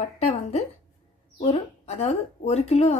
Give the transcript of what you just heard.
பட்டை வந்து 1 கிலோ.